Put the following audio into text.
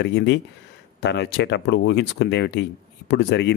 జరిగింది? తను వచ్చేటప్పుడు ఊహించుకుందేమిటి? ఇప్పుడు జరిగింది.